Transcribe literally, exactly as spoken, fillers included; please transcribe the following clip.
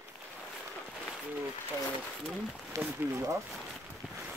Little stream coming through the rocks.